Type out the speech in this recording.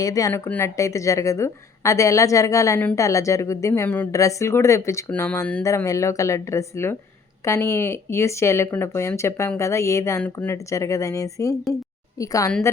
ఏది అనుకున్నట్టయితే జరగదు. అది ఎలా జరగాలని ఉంటే అలా జరుగుద్ది. మేము డ్రెస్సులు కూడా తెప్పించుకున్నాము అందరం, ఎల్లో కలర్ డ్రెస్సులు, కానీ యూస్ చేయలేకుండా పోయాం. చెప్పాం కదా ఏది అనుకున్నట్టు జరగదనేసి. ఇక అందరు.